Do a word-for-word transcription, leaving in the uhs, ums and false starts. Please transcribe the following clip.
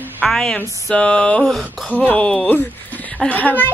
I am so cold. I don't have.